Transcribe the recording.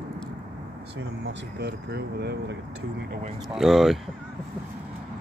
Seen a massive bird of prey over there with like a 2 metre wingspan. Aye.